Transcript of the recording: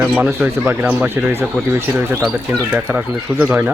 মানুষ রয়েছে বা গ্রামবাসী রয়েছে, প্রতিবেশী রয়েছে, তাদের কিন্তু দেখার আসলে সুযোগ হয় না।